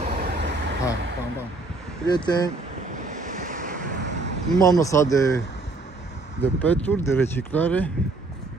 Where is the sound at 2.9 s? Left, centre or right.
Centre.